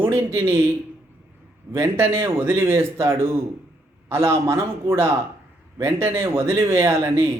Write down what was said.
మూడింటిని వెంటనే వదిలివేస్తాడు. అలా మనం కూడా వెంటనే వదిలివేయాలని.